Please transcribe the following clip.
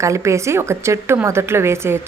కలిపేసి ఒక చెట్టు మొదట్లో వేసేయచ్చు.